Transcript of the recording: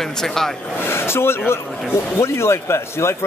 And say hi. So what do you like best? You like